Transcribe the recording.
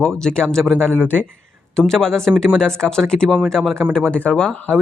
भाव जे की आमच्यापर्यंत आलेले होते. तुमच्या बाजार समितीमध्ये आज कापसाला किती भाव मिळते, आम्हाला कमेंटमध्ये कळवा. हा.